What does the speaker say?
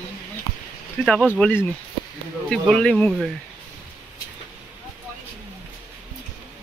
তুই তাপস বলিস নি, তুই বললেই মুখ হয়ে।